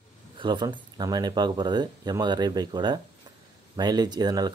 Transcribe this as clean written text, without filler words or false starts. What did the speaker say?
Hello friends, நம்ம இன்னைக்கு பார்க்க போகிறது Yamaha ரே பைக்கோட மைலேஜ் எதனால்.